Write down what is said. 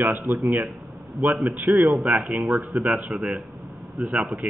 Looking at what material backing works the best for this application.